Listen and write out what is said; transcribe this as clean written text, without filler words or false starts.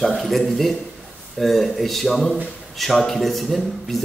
Şakile dili eşyanın şakilesinin bize